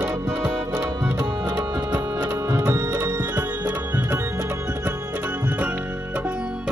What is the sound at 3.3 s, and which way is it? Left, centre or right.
Tabla, right.